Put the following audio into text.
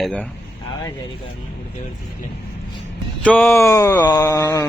આવે જરીક વાર ઉડતે ઉડતે એટલે. તો.